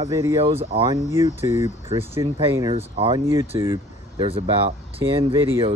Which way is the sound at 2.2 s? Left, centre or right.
Right.